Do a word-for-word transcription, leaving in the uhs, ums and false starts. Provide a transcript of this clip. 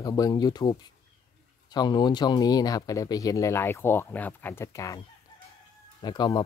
ก็เบิ่ง YouTube ช่องนู้นช่องนี้นะครับ ก็ได้ไปเห็นหลายๆคอกนะครับ การจัดการ แล้วก็มา